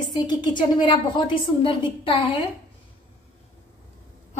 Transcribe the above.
जिससे कि किचन मेरा बहुत ही सुंदर दिखता है।